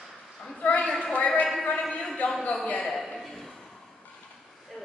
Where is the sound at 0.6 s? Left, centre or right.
Left.